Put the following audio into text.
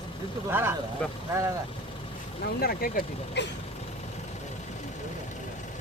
నా ఉండరా, కేక్ కట్టి.